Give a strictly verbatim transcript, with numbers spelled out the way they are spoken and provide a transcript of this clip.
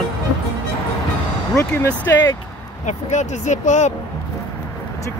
Rookie mistake! I forgot to zip up. I took